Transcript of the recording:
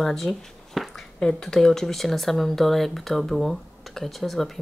Radzi. Tutaj oczywiście na samym dole jakby to było. Czekajcie, złapię.